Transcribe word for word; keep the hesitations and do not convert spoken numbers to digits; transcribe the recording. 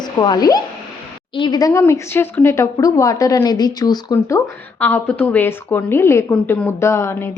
చేసుకోవాలి. ఈ విధంగా మిక్స్ చేసుకునేటప్పుడు వాటర్ అనేది చూసుకుంటూ ఆపుతూ వేసుకోండి, లేకుంటే ముద్ద అనేది.